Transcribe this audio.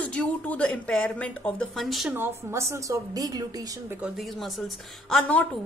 Due to the impairment of the function of muscles of deglutition, because these muscles are not